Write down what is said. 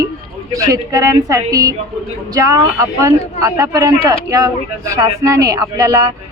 शेतकऱ्यांसाठी ज्या आपण आतापर्यंत या शासनाने आपल्याला.